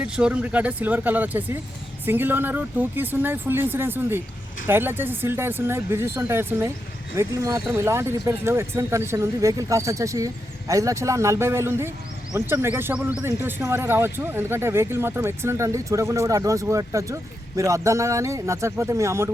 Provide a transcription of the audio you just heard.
Showroom record, silver colour వచ్చేసి, single owner, two keys ఉన్నాయి, full insurance ఉంది. టైర్లు వచ్చేసి సిల్ టైర్స్ ఉన్నాయి, బ్రిడ్జిస్టోన్ టైర్స్ ఉన్నాయి. వెహికల్ మాత్రం ఎలాంటి రిపేర్స్ లేవు, ఎక్సలెంట్ కండిషన్ ఉంది. వెహికల్ కాస్ట్ వచ్చేసి 5,40,000 ఉంది. కొంచెం నెగోషియబుల్ ఉంటుంది. ఇంట్రెస్ట్ ఉన్న వారే రావచ్చు. ఎందుకంటే వెహికల్ మాత్రం ఎక్సలెంట్ అండి. చూడకుండా కూడా అడ్వాన్స్ పెట్టచ్చు. మీరు వద్దన్నా కానీ నచ్చకపోతే మీ అమౌంట్.